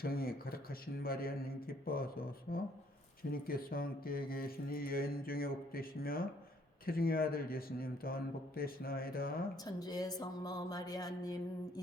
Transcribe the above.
정이 가득하신 마리아님 기뻐하소서. 주님께서 함께 계시니 여인 중에 복되시며 태중의 아들 예수님 또한 복되시나이다. 천주의 성모 마리아님,